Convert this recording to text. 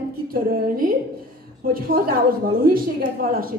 Kitörölni, hogy hazához való hűséget, vallási.